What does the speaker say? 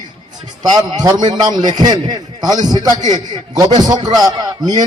তার ধর্মের নাম লেখেন, তাহলে সেটাকে গবেষকরা নিয়ে।